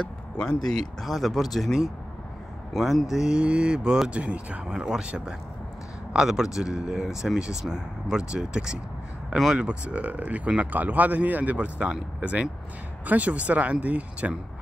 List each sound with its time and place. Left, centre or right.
0.4 s speech: centre; by 14.3 s right